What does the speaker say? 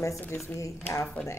Messages we have for the